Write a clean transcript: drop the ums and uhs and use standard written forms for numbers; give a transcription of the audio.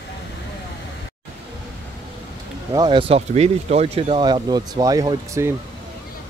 Ja, er sagt wenig Deutsche da, er hat nur zwei heute gesehen.